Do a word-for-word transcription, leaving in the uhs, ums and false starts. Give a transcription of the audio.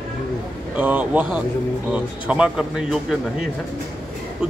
वह क्षमा करने योग्य नहीं है। तो।